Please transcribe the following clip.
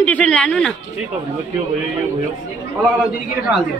Different लानु न। त्यही त भनेको, त्यो भयो, यो भयो। अलग अलग दिने कि हालिदियो?